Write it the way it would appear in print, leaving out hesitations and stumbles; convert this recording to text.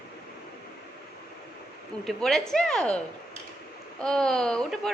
উঠে পড়েছ? ও, উঠে পড়ো।